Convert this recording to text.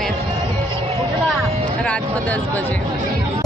रात को 10 बजे।